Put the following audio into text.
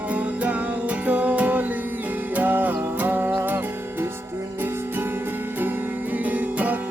যাও চলিয়া, মিষ্টি মিষ্টি।